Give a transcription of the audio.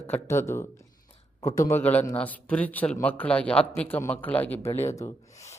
ಕಟ್ಟೋದು, ಕುಟುಂಬಗಳನ್ನು ಸ್ಪಿರಿಚುವಲ್ ಮಕ್ಕಳಾಗಿ, ಆತ್ಮಿಕ ಮಕ್ಕಳಾಗಿ ಬೆಳೆಯೋದು.